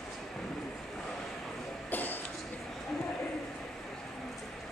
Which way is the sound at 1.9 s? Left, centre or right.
Left.